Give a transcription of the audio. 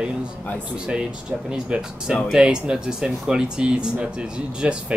to say it's Japanese, but same taste, not the same quality. It's not. It's just.